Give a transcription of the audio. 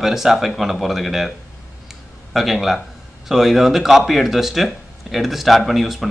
பெருசாக அஃபெக்ட் பண்ண போகிறது கிடையாது. ஓகேங்களா? ஸோ இதை வந்து காப்பி எடுத்து வச்சுட்டு எடுத்து ஸ்டார்ட் பண்ணி யூஸ் பண்ண.